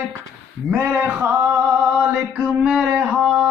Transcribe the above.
मेरे खालिक मेरे।